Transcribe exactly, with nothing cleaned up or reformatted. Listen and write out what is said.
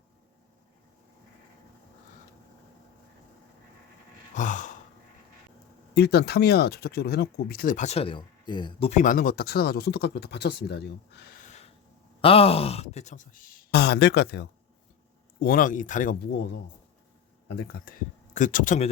아, 일단 타미야 접착제로 해놓고 밑에 받쳐야 돼요. 예, 높이 맞는 거 딱 찾아가지고 손톱깎이로 딱 받쳤습니다 지금. 아, 대참사. 아, 안 될 것 같아요. 워낙 이 다리가 무거워서 안 될 것 같아. 그 접착 면적.